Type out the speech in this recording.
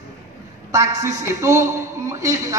Takhsis itu.